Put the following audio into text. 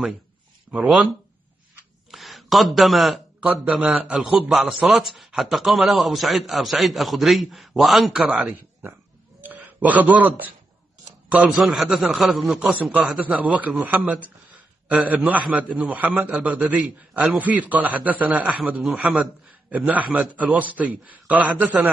أمية. مروان قدم الخطبة على الصلاة حتى قام له أبو سعيد الخدري وأنكر عليه. نعم. وقد ورد قال المصنف حدثنا خلف بن القاسم قال حدثنا أبو بكر بن محمد ابن أحمد بن محمد البغدادي المفيد قال حدثنا أحمد بن محمد بن أحمد الوسطي قال حدثنا.